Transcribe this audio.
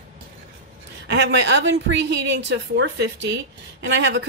I have my oven preheating to 450, and I have a